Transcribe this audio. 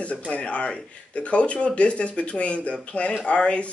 Of Planet Ari. The cultural distance between the Planet Ari's